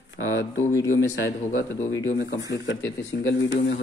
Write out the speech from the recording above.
दो वीडियो में शायद होगा, तो दो वीडियो में कंप्लीट करते थे, सिंगल वीडियो में।